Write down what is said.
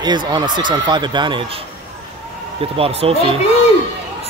Is on a 6-on-5 advantage. Get the ball to Sophie.